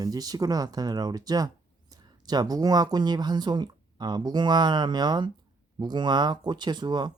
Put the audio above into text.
식으로 나타내라고 그랬죠? 자, 무궁화 꽃잎 한 송, 무궁화라면 무궁화 꽃의 수.